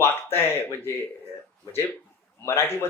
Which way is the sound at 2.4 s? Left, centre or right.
Left.